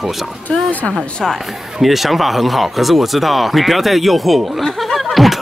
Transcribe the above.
后赏。就是想很帅。你的想法很好，可是我知道你不要再诱惑我了，不可。